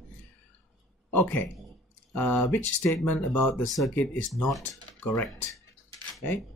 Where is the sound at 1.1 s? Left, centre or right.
Left.